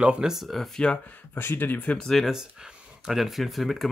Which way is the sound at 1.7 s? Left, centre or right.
Left.